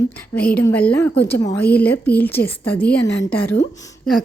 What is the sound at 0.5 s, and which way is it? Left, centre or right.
Speech, centre.